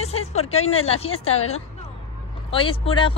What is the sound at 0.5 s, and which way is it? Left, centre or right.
Speech, centre.